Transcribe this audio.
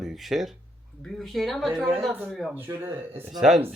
Büyükşehir. Büyükşehir ama Evet. Çorlu'da duruyormuş. Şöyle Esmer Sen.